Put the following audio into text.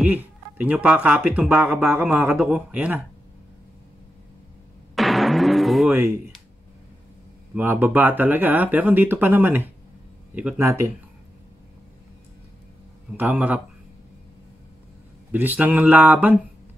Sige, tingnan nyo pa kapit ng baka-baka mga kadok oh. Ayan na. Uy. Mababa talaga ah. Pero dito pa naman eh. Ikot natin. Ang camera. Bilis lang ng laban.